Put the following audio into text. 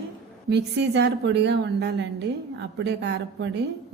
Mixie jar పొడిగా ఉండాలండి, అప్పుడే కారపొడి.